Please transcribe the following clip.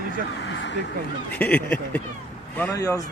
Yiyecek istek kalmadı. Bana yaz.